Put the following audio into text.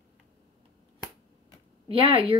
Yeah, you're